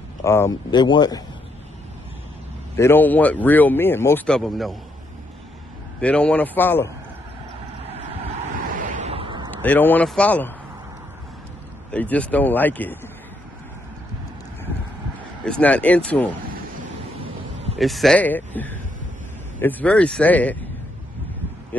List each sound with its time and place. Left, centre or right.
0.2 s speech: centre
2.7 s speech: centre
5.9 s speech: centre
8.5 s a sound: right
9.5 s speech: centre
11.9 s speech: centre
15.4 s speech: centre
17.7 s speech: centre